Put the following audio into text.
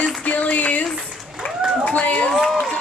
Gillies plays.